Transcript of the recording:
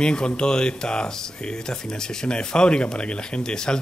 Con todas estas financiaciones de fábrica para que la gente de Salta.